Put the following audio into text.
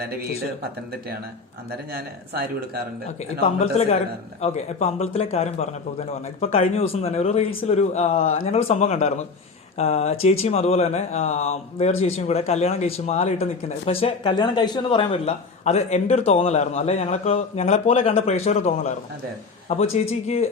എന്റെ വീട് പത്തനംതിട്ടയാണ്. അന്നേരം ഞാൻ സാരി ഉടുക്കാറുണ്ട്. ഓക്കെ, ഇപ്പൊ അമ്പലത്തിലെ കാര്യം, ഓക്കെ, ഇപ്പൊ അമ്പലത്തിലെ കാര്യം പറഞ്ഞപ്പോൾ തന്നെ പറഞ്ഞു, ഇപ്പൊ കഴിഞ്ഞ ദിവസം തന്നെ ഒരു റീൽസിലൊരു ഞങ്ങളൊരു സംഭവം കണ്ടായിരുന്നു. ചേച്ചിയും അതുപോലെ തന്നെ വേറെ ചേച്ചിയും കൂടെ കല്യാണം കഴിച്ച് മാലയിട്ട് നിൽക്കുന്നത്. പക്ഷെ കല്യാണം കഴിച്ചു എന്ന് പറയാൻ പറ്റില്ല, അത് എന്റെ ഒരു തോന്നലായിരുന്നു, അല്ലെ ഞങ്ങളെപ്പോലെ കണ്ട പ്രേക്ഷകരുടെ തോന്നലായിരുന്നു. അതെ. അപ്പോൾ ചേച്ചിക്ക്